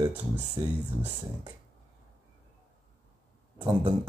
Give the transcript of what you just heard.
وال 6 وال 5. تنظن.